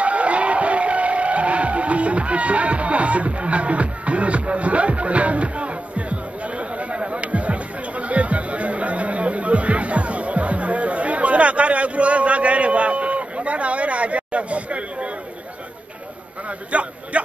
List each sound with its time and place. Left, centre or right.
0.0 s music: right
16.4 s a man's voice: right